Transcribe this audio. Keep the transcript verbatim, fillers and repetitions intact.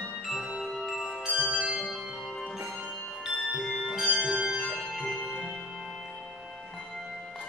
(no speech)